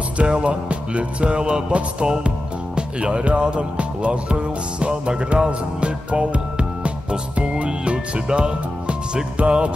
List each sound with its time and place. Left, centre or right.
0.2 s music: right
2.0 s speech: right
7.3 s music: right
9.4 s music: right